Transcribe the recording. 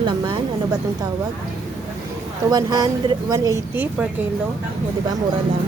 Laman, ano ba itong tawag? To 100, 180 per kilo. O, di ba? Mura lang.